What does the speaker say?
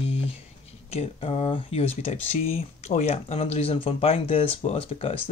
Get USB Type-C. Oh yeah, another reason for buying this was because